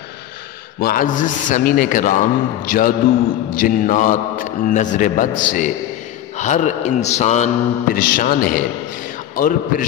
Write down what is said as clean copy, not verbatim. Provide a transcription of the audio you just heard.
मुअज़्ज़िज़ सामीन कराम, जादू, जिन्नात, नज़र बद से हर इंसान परेशान है और।